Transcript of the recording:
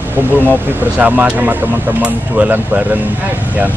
Kumpul ngopi bersama sama teman-teman, jualan bareng ya.